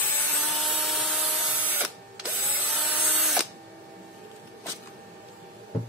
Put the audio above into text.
(no speech)